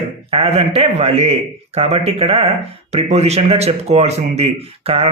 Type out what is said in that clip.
As అంటే వలే, కాబట్టి ఇక్కడ ప్రిపోజిషన్గా చెప్పుకోవాల్సి ఉంది. కారణం.